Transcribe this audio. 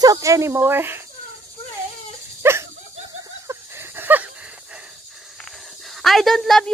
Talk anymore. I don't love you.